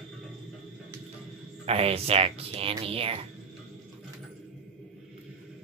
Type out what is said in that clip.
Is there a can here?